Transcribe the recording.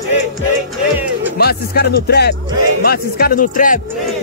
Massa esses caras no trap, massa esses caras no trap.